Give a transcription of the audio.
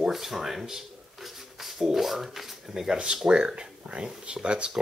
4 times 4, and they got it squared, right? So that's